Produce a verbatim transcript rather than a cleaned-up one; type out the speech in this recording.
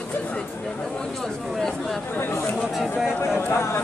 Onye ọzọ nwere.